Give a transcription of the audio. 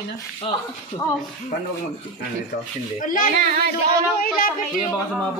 Oh. Paano mag ano ito? Hindi. Wala na. Ano, ilapit. Kuya, baka sumabog.